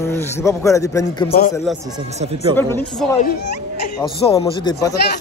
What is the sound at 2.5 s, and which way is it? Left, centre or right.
A man's voice, centre.